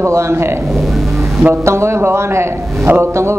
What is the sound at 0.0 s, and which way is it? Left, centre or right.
Speech, right.